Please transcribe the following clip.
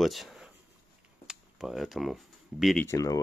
Поэтому берите на